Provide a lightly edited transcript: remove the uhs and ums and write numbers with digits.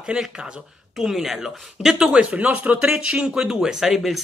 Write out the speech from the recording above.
Nel caso Tumminello. Detto questo, il nostro 3-5-2 sarebbe il